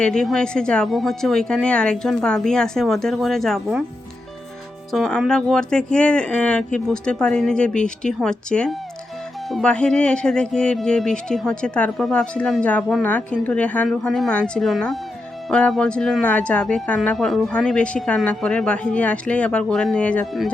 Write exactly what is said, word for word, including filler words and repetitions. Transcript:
Ready হয়েছে, যাব হচ্ছে ওইখানে আরেকজন ভাবি আছে, ওদের ঘরে যাব। তো আমরা ঘর থেকে কি বুঝতে পারিনি যে বৃষ্টি হচ্ছে। তো বাহিরে এসে দেখি যে বৃষ্টি হচ্ছে। তারপর ভাবছিলাম যাব না, কিন্তু রেহান রুহানি মানছিল না। ওরা বলছিল না যাবে, কান্না করে, রুহানি বেশি কান্না করে, বাহিরে আসলেই আবার ঘরে নিয়ে।